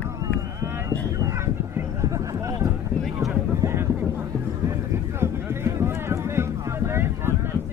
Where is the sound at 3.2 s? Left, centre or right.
Right.